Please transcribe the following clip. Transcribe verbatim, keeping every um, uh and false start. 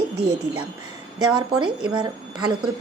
দিয়ে দিলাম। দেওয়ার পরে এবার ভালো করে।